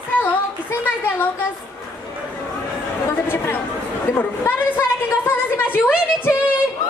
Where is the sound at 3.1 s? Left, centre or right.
Left.